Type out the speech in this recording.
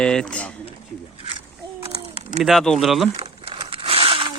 Evet. Bir daha dolduralım.